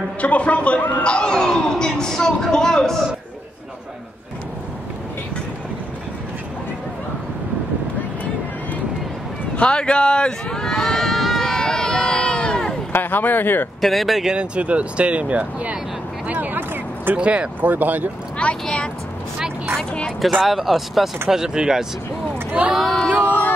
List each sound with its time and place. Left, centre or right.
0.2 s a man's voice: left
9.6 s run: centre
12.9 s speech: left
13.7 s speech: centre
14.3 s speech: centre
16.3 s a sound: right
17.2 s speech: centre
17.6 s speech: right
18.4 s speech: centre
20.2 s speech: centre
22.5 s speech: centre